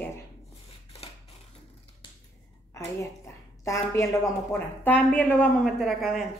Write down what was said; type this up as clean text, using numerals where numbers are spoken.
Ahí está. También lo vamos a poner. También lo vamos a meter acá adentro.